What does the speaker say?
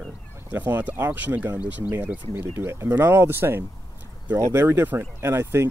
And if I want to auction a gun, there's a manner for me to do it. And they're not all the same. They're all very different. And I think